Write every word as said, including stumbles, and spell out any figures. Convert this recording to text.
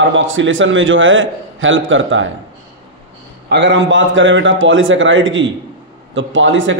Carboxylation में जो है हेल्प करता है। अगर हम बात करें बेटा पॉलीसेकेराइड की, तो पॉलीसेकेराइड।